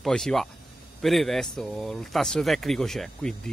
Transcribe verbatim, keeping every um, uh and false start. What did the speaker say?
Poi si va. Per il resto il tasso tecnico c'è, quindi.